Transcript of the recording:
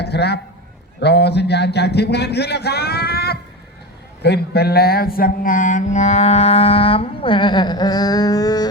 ครับ รอสัญญาณจากทีมงานขึ้นแล้วครับ ขึ้นไปแล้วสง่างาม